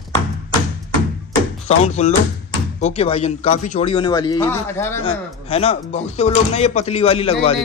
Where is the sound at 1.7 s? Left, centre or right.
Left.